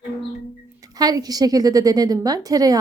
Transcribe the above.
Her iki şekilde de denedim ben. Tereyağı.